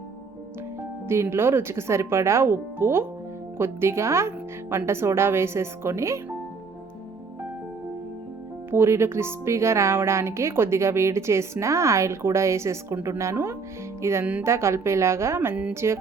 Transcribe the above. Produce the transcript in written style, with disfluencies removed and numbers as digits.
దీంట్లో రుచికి సరిపడా ఉప్పు, కొద్దిగా వంట సోడా వేసేసుకొని పూరీలు క్రిస్పీగా రావడానికి కొద్దిగా వేడి చేసిన ఆయిల్ కూడా వేసేసుకుంటున్నాను. ఇదంతా కలిపేలాగా మంచిగా.